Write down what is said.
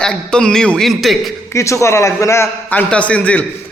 একদম new intact, কিছু করা লাগবে না, আনটাচ ইঞ্জিন।